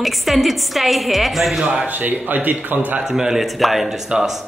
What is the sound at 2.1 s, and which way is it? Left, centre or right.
Speech, right.